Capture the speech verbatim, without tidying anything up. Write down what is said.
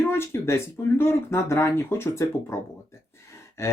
Огірочків, десять помідорок на драні, хочу це попробувати.